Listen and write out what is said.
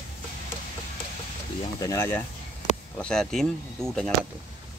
Itu yang udah nyala ya. Kalau saya dim itu udah nyala tuh.